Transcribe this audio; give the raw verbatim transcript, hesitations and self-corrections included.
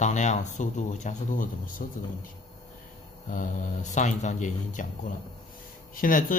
当量、速度、加速度怎么设置的问题。呃，上一章节已经讲过了，现在这。